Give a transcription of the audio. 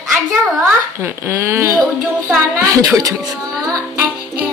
Aja loh. Di ujung sana. Di ujung sana.